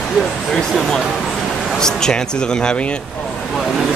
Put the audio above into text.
Very slim what? Chances of them having it. What, another